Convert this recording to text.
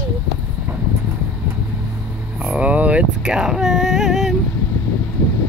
Oh, it's coming.